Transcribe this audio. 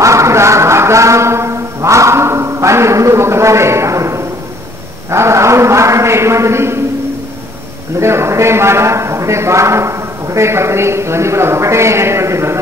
వాగ్దానం, వాక్కు, పని రెండు ఒకసారే రాముడికి. కాబట్టి రాముడి మాట అంటే ఎటువంటిది? అందుకని ఒకటే మాట, ఒకటే బాణం, ఒకటే పత్ని, ఇవన్నీ కూడా ఒకటే అయినటువంటి వ్రతం.